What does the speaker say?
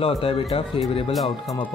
होता है बेटा फेवरेबल आउटकम।